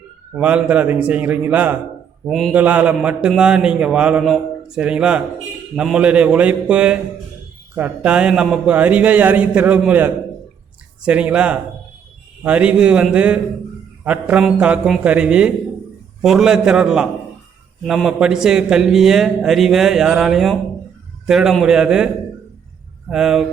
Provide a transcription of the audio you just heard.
வாழ்ந்துடாதீங்க, சரிங்களா? உங்களால் மட்டும்தான் நீங்கள் வாழணும், சரிங்களா? நம்மளுடைய உழைப்பு கட்டாயம் நம்ம இப்போ அறிவை யாரையும் திருட முடியாது, சரிங்களா? அறிவு வந்து அற்றம் காக்கும் கருவி. பொருளை திருடலாம், நம்ம படித்த கல்வியை அறிவை யாராலையும் திருட முடியாது.